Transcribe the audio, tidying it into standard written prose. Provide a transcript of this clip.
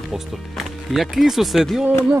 Apóstol. Y aquí sucedió, no